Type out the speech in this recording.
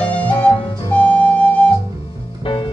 (no speech)